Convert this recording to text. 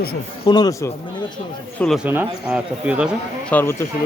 1500, 1600 না? আচ্ছা প্রিয় দর্শক, সর্বোচ্চ 16।